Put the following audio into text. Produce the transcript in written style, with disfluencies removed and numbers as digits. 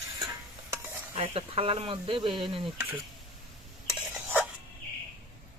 আর একটা থালার মধ্যে বেড়ে নিচ্ছি।